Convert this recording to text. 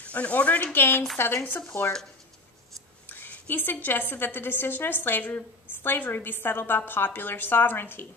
In order to gain Southern support, he suggested that the decision of slavery be settled by popular sovereignty.